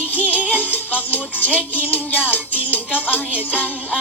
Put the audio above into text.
เขียนปักหมุดเช็คอินอยากกินกับอายจัง